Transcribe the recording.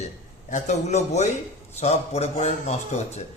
এতগুলো বই সব পড়ে পড়ে নষ্ট হচ্ছে।